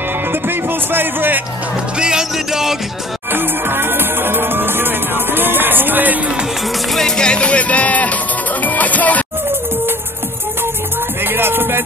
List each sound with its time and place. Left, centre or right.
0.3 s speech: right
2.0 s music: centre
3.3 s music: right
6.9 s music: centre; by 9.2 s left
11.2 s music: right